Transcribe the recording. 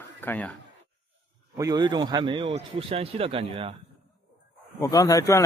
看一下，我有一种还没有出山西的感觉啊！我刚才转了。